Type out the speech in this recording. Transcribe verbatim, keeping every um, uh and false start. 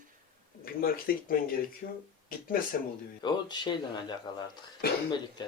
Bir markete gitmen gerekiyor. Gitmezsem oluyor. O şeyden alakalı artık. Tembellikle.